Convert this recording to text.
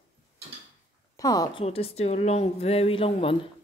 parts or just do a long, very long one.